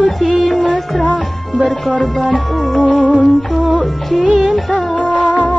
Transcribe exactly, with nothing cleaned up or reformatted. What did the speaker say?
Suci mesra berkorban untuk cinta.